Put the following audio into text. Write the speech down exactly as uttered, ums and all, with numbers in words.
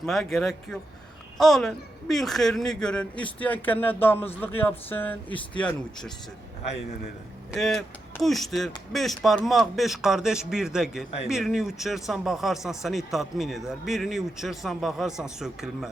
Gerek yok. Alın bir xeyrini görün. İsteyen kendine damızlık yapsın, isteyen uçursun. Aynen öyle. E, kuştur. Beş parmak, beş kardeş bir de gel. Aynen. Birini uçursan bakarsan seni tatmin eder. Birini uçursan bakarsan sökülmez.